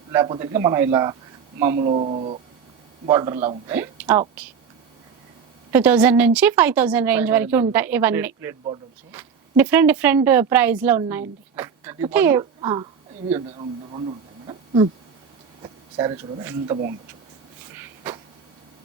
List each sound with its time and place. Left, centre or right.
0.1 s a man's voice: centre
1.7 s a man's voice: right
3.3 s speech: right
3.7 s a woman's voice: centre
5.7 s speech: centre